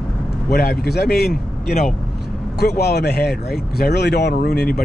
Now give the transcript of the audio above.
What have you. Because I mean, you know, quit while I'm ahead, right? Because I really don't want to ruin anybody.